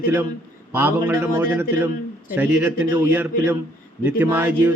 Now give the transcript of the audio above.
പാപങ്ങളുടെ മോചനത്തിലും ശരീരത്തിന്റെ ഉയർപ്പിലും നിത്യമായ ജീവിതത്തിലും.